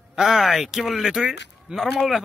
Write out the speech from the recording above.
এই কি বললি তুই? নর্মাল।